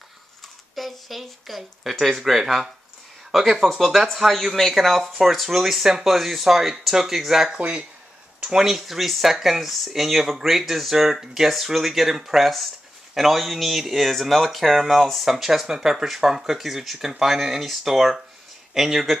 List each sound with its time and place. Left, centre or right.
0.7 s speech: centre
7.5 s speech: right
8.4 s speech: centre